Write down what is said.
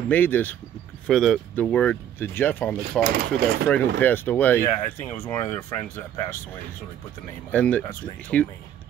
Made this for the word, the Jeff on the car was for their friend who passed away. Yeah, I think it was one of their friends that passed away, so they put the name on. And that's what they told me.